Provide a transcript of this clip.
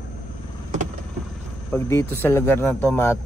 Pag dito sa lugar na to,